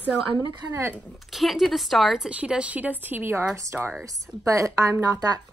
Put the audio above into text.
So I'm gonna kind of, can't do the stars that she does. She does TBR stars, but I'm not that